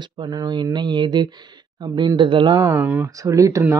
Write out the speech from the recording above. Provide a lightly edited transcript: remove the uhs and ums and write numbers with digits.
பண்ணணும், என்ன ஏது அப்படின்றதெல்லாம் சொல்லிகிட்ருந்தான்.